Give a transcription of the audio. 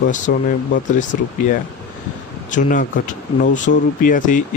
232 રૂપિયા. જુનાગઢ 900 રૂપિયાથી.